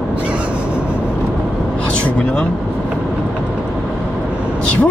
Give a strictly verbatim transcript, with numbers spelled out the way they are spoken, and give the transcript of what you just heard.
아주 그냥 기분.